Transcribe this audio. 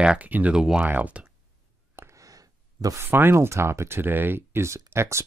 Back into the wild. The final topic today is